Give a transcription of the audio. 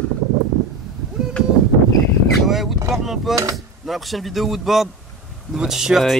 Ouais, Woodboard mon pote. Dans la prochaine vidéo Woodboard, nouveau t-shirt.